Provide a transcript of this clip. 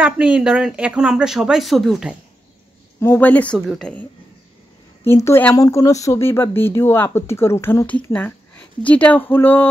আপনি ধরেন এখন আমরা সবাই ছবি উঠাই, মোবাইলে ছবি উঠাই, কিন্তু এমন কোনো ছবি বা ভিডিও আপত্তিকর উঠানো ঠিক না, যেটা হলো।